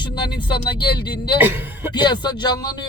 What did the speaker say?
Dışından insanlar geldiğinde piyasa canlanıyor.